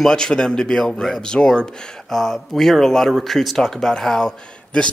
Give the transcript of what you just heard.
Much for them to be able to absorb. We hear a lot of recruits talk about how this